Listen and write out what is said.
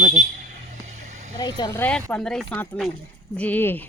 15 ही चल रहे हैं, 15 ही साथ में ही। जी।